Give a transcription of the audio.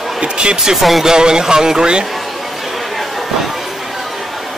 It keeps you from going hungry.